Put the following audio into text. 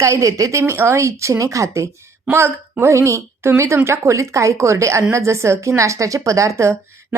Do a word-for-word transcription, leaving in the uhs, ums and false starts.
काही देते ते मी अइच्छेने खाते. मग वहिनी, तुम्ही तुमच्या खोलीत काही कोरडे अन्न, जसं की नाश्त्याचे पदार्थ.